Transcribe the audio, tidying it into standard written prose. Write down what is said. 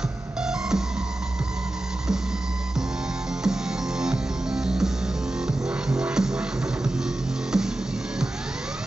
(no speech)